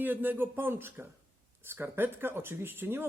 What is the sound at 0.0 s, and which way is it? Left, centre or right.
Speech, right.